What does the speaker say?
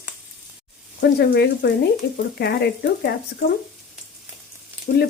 కొంచెం వేగిపోయినాయి. ఇప్పుడు క్యారెట్, క్యాప్సికమ్, ఉల్లి.